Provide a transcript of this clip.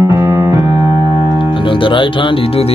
And on the right hand you do